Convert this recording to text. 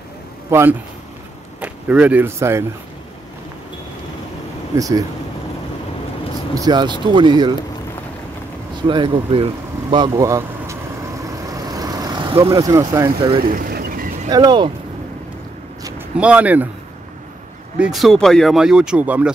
Pan the Red Hill sign. You see. You see all Stony Hill, Sligo Hill, Bog Walk. Don't see no signs already. Hello. Morning. Big Super here, my YouTube. I'm just